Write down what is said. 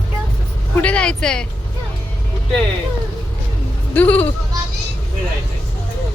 कुठे जायचंय? कुठे? दू. कुठे जायचंय?